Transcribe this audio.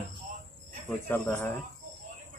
वो चल रहा है।